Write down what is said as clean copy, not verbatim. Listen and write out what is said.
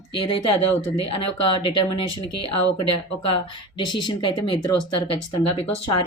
ఏదైతే అదే అవుతుంది అనే ఒక డిటర్మినేషన్కి, ఒక డెసిషన్కి అయితే మీ ఇద్దరు వస్తారు ఖచ్చితంగా. Because.